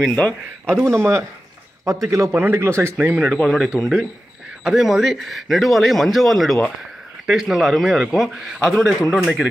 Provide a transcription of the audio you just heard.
மீன் தான். அதுவும் நம்ம 10 kilo 12 kilo size நெய் மீன் எடுப்போம், அதனுடைய துண்டு. அதே மாதிரி நெடுவாலையும் மஞ்சவால் நெடுவா டேஸ்ட் நல்லா அருமையாக இருக்கும், அதனுடைய துண்டு இன்னைக்கு.